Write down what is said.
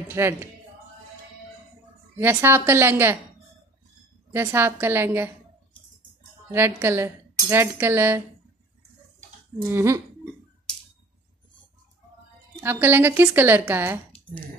Red, जैसा आपका लहंगा है, जैसा आपका लहंगा है। Red colour, red colour. आपका लहंगा किस कलर का है?